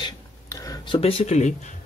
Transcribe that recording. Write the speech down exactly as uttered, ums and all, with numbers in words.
So basically,